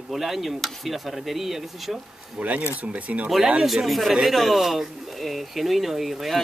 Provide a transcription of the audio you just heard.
Bolaño, fui a la ferretería, qué sé yo. Bolaño es un vecino real Bolaño es un ferretero genuino y real.